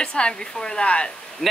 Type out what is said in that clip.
Time before that.